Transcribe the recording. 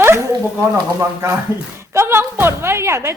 นี่อุปกรณ์ออกกำลังกาย กำลังบ่นว่าอยากได้